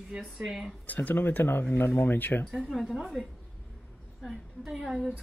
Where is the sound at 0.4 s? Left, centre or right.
Centre.